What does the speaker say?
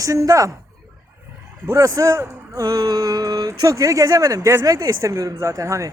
Dışında burası çok yeri gezemedim. Gezmek de istemiyorum zaten hani.